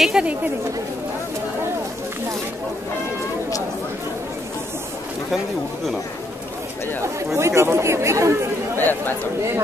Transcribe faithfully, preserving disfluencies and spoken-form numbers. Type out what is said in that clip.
এখানে এখানে এখান দিয়ে উঠবে না, ওই দিক থেকে, ওইখান থেকে।